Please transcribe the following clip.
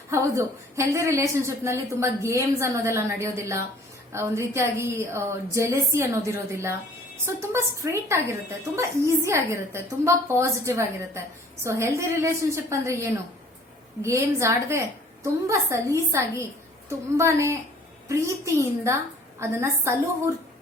ಹೌದು, healthy relationship ನಲ್ಲಿ ತುಂಬಾ ಗೇಮ್ಸ್ ಅನ್ನೋದೆಲ್ಲ ನಡೆಯೋದಿಲ್ಲ. ಒಂದ್ ರೀತಿಯಾಗಿ ಜೆಲೆಸಿ ಅನ್ನೋದಿರೋದಿಲ್ಲ. ಸೊ ತುಂಬಾ ಸ್ಟ್ರೇಟ್ ಆಗಿರುತ್ತೆ, ತುಂಬಾ ಈಸಿ ಆಗಿರುತ್ತೆ, ತುಂಬಾ ಪಾಸಿಟಿವ್ ಆಗಿರುತ್ತೆ. So healthy relationship ಅಂದ್ರೆ ಏನು? ಗೇಮ್ಸ್ ಆಡದೆ ತುಂಬಾ ಸಲೀಸಾಗಿ, ತುಂಬಾನೇ ಪ್ರೀತಿಯಿಂದ ಅದನ್ನ ಸಲುಹು.